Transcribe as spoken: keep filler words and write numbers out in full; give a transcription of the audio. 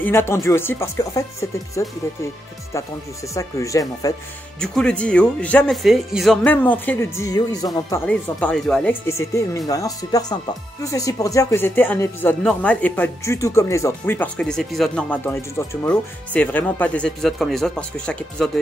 Inattendu aussi parce que en fait cet épisode il était tout inattendu, c'est ça que j'aime en fait. Du coup le D E O, jamais fait, ils ont même montré le D E O, ils en ont parlé, ils ont parlé de Alex et c'était mine de rien super sympa. Tout ceci pour dire que c'était un épisode normal et pas du tout comme les autres. Oui, parce que les épisodes normaux dans Legends of Tomorrow, c'est vraiment pas des épisodes comme les autres parce que chaque épisode de